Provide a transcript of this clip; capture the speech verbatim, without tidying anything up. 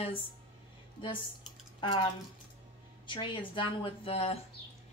As this um, tray is done with the